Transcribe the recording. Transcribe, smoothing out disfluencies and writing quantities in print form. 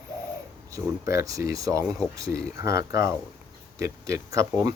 0842645977 ครับผม